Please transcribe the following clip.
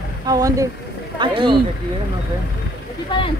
¿A dónde? Aquí. Aquí, no sé. Aquí para adentro.